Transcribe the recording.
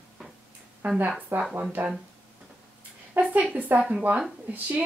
And that's that one done. Let's take the second one. She